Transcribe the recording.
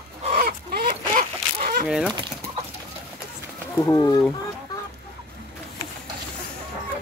Mírenlo.